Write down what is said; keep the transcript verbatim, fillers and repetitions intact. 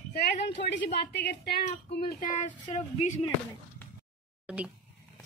तो गाइस हम थोड़ी सी बातें करते हैं, आपको मिलते हैं सिर्फ बीस मिनट में।